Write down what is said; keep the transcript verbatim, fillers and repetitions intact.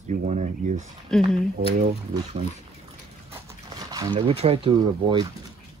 You want to use Mm-hmm. oil, which ones, and we try to avoid.